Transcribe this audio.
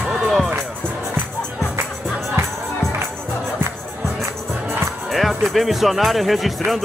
Ô, glória! É a TV Missionária registrando.